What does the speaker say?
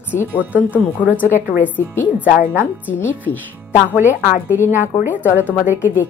অত্যন্ত মুখরোচক একটা রেসিপি, যার নাম চিলি ফিশ। তাহলে আর দেরি না করে চলো তোমাদেরকে।